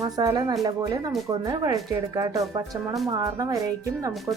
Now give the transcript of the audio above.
മസാല നല്ലപോലെ നമുക്കൊന്ന് വഴറ്റിയെടുക്കാം കേട്ടോ. പച്ചമണം മാറണ വരേക്കും നമുക്ക്.